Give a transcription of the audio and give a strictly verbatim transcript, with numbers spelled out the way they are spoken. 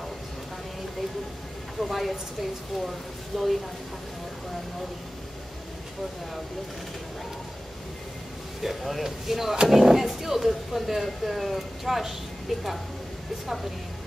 I mean, if they would provide a space for loading and, and or unloading for the building, right? Yeah. Oh, yeah. You know, I mean, and still, the, when the, the trash pickup is happening.